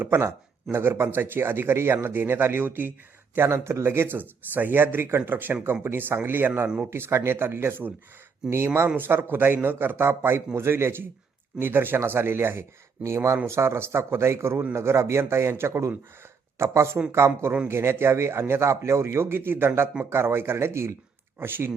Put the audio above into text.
कल्पना नगरपंचायतचे अधिकारी यांना देण्यात आली होती. त्यानंतर लगेचच सह्याद्री कंस्ट्रक्शन कंपनी सांगली यांना नोटीस काढण्यात आलेली असून नियमानुसार खुदाई न करता पाईप मुजवल्याचे निदर्शनास आलेले आहे. नियमानुसार रस्ता खोदाई करून नगर अभियंता यांच्याकडून तपासून काम करून घेण्यात यावे, अन्यथा आपल्यावर योग्य ती दंडात्मक कारवाई करण्यात येईल अशी.